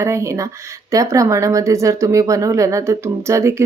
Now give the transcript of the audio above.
आहे ना त्या प्रमाणामध्ये जर तुम्ही बनवलं ना तर तुमचा देखील.